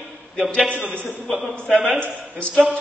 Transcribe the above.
The objectives of the public servant, the structure.